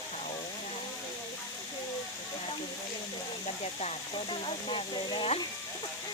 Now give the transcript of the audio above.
เขานะคะ ประชาชนก็เริ่มมาบรรยากาศก็ดีมากๆเลยนะคะ